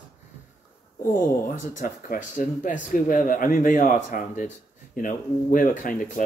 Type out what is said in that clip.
Oh, that's a tough question. Best group ever. I mean, they are talented. You know, we're a kind of club.